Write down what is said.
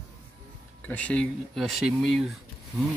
Que eu achei meio ruim.